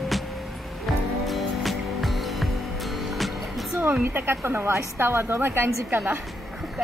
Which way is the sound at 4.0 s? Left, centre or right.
Right.